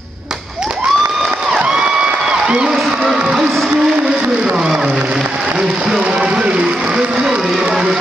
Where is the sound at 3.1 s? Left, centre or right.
Centre.